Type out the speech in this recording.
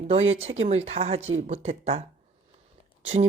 너의 책임을 다하지 못했다. 주님.